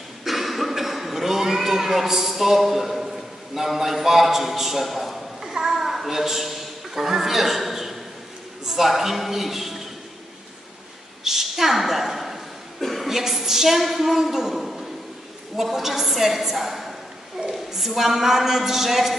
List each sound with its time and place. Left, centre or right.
0.2 s cough: centre
5.4 s a child's voice: centre
11.2 s a woman's voice: centre
12.8 s a sound: centre
13.1 s a woman's voice: centre